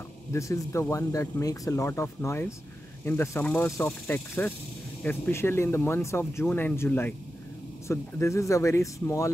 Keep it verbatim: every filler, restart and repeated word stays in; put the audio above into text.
This is the one that makes a lot of noise in the summers of Texas, especially in the months of June and July. So this is a very small.